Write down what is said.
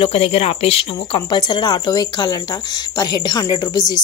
ఒక దగ్గర ఆపేసినాము. కంపల్సరీగా ఆటో ఎక్కాలంట. Per head 100 rupees.